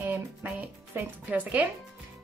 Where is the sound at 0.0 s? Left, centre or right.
Right.